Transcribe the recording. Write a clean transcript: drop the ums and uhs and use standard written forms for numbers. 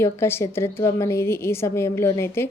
యొక్క శత్రుత్వం అనేది ఈ సమయంలోనైతే.